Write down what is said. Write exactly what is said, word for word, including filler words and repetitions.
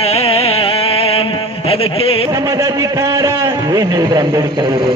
ಅದಕ್ಕೆ ಸಮದ ಅಧಿಕಾರ. ಏನ್ ಹೇಳಿದ್ರು ಅಂಬೇಡ್ಕರ್ ಅವರು?